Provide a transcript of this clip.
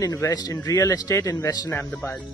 Invest in real estate in Western Ahmedabad.